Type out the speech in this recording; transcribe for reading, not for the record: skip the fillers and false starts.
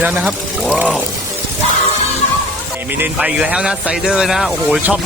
แล้วนะครับ ว้าว นี่มินินไปอีกแล้วนะไซเดอร์นะ โอ้โห ชอบ